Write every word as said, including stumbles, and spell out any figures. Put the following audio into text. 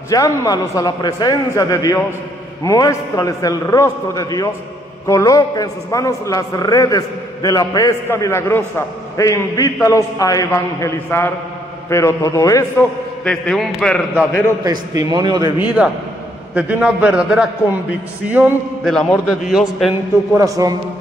Llámalos a la presencia de Dios, muéstrales el rostro de Dios, coloca en sus manos las redes de la pesca milagrosa e invítalos a evangelizar. Pero todo eso desde un verdadero testimonio de vida, desde una verdadera convicción del amor de Dios en tu corazón.